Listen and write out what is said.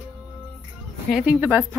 Okay, I think the best part.